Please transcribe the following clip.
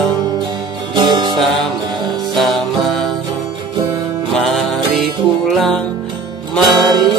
Bersama-sama. Mari pulang, mari.